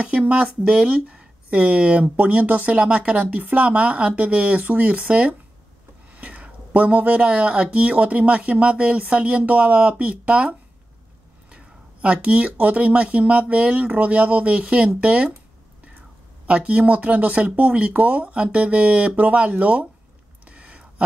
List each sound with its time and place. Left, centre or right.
0.2 s speech: right
11.5 s speech: right
16.4 s speech: right
20.4 s a sound: right